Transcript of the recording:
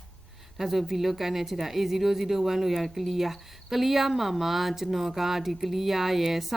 ဒါဆို VLOOKUP နဲ့ခြစ်တာ A001 လို့ရ clear clear မှာကျွန်တော်ကဒီ clear ရဲ့စ